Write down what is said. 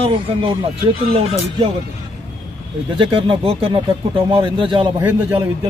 రకంగా ఉన్న చేతుల్లో ఉన్న విద్య ఒకటి. గజకర్ణ, గోకర్ణ, టక్కు, టమార, ఇంద్రజాల, మహేంద్రజాల విద్య.